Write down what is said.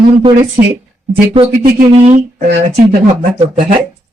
এমন পড়েছে যে প্রকৃতিকে নিয়ে চিন্তা ভাবনা করতে হয়।